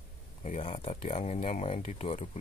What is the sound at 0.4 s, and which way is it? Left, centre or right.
Speech, left.